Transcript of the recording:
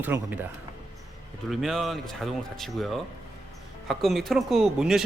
트렁크입니다. 누르면 이렇게 자동으로 닫히고요. 가끔 이 트렁크 못 여시는